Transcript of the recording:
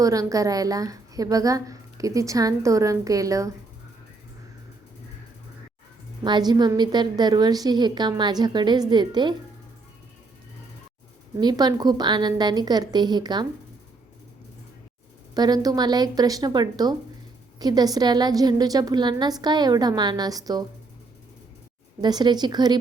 तोरण करायला. हे बघा किती छान तोरण केलं. माझी मम्मी तर दरवर्षी हे काम माझ्याकडेच देते. मी पण खूप आनंदाने करते हे काम. परंतु मला एक प्रश्न पडतो की दसऱ्याला झेंडूच्या फुलांनाच का एवढा मान असतो? दसऱ्याची खरी.